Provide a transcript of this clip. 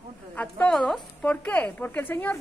A todos. ¿Por qué? Porque el señor